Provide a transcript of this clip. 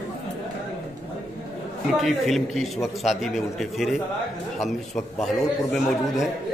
Film की इस वक्त शादी में उल्टे फेरे। हम इस वक्त बहलोलपुर में मौजूद हैं।